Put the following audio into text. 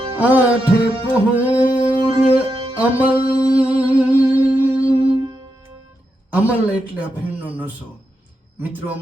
આઠે પહોર અમલ. અમલ એટલે અફીણનો નશો મિત્રો.